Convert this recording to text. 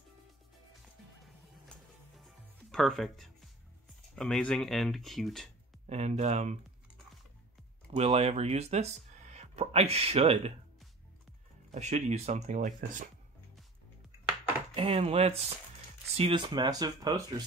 Perfect. Amazing and cute. And will I ever use this? I should. I should use something like this. And let's see this massive poster.